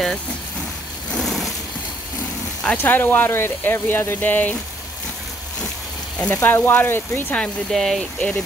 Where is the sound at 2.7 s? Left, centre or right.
Left.